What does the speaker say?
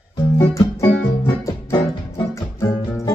(no speech)